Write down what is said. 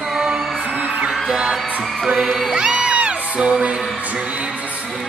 Songs we forgot to play. So many dreams.